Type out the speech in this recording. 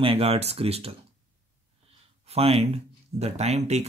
Megahertz crystal. Find the time taken.